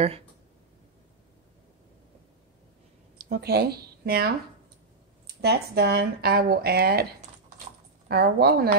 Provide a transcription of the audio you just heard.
Okay, now that's done. I will add our walnut.